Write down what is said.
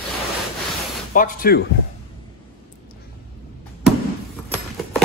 Box 2.